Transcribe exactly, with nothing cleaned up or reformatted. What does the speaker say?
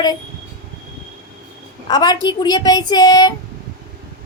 আবার কি কুড়িয়ে পেয়েছে?